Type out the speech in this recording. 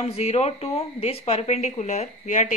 From 0 to this perpendicular we are